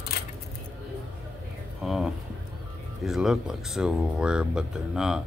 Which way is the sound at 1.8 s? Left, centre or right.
Centre.